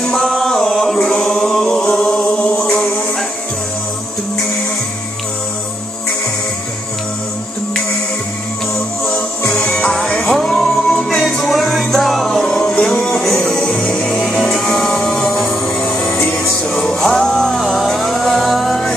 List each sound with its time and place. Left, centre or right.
0.0 s chant: centre
1.7 s a sound: centre
9.6 s music: centre
12.4 s music: centre
13.1 s music: centre